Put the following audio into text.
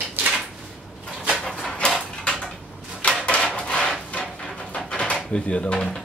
Where's the other one?